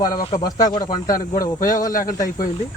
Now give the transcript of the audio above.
వాళ్ళ ఒక్క బస్తా కూడా పండటానికి కూడా ఉపయోగం లేకుండా అయిపోయింది.